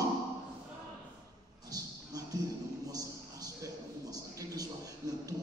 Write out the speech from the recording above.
Maten, nan moman sa, aswè, nan moman sa, kèlkeswa nan ton.